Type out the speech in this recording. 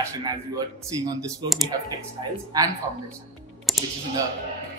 As you are seeing on this floor, we have textiles and foundation, which is in the